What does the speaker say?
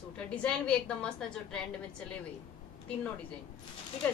Suit है। Design भी एकदम मस्त है, जो ट्रेंड में चले हुए तीनों डिजाइन, ठीक है।